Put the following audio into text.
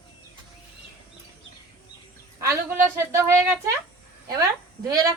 আলুগুলো সেদ্ধ হয়ে গেছে। এবার ধুয়ে রাখা।